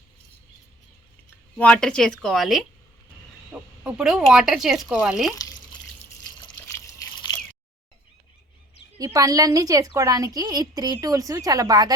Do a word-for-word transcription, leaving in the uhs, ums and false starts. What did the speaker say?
Water చేసుకోవాలి. ఇప్పుడు water చేసుకోవాలి. ఈ పనులన్నీ చేసుకోవడానికి ఈ త్రీ టూల్స్ చాలా బాగా.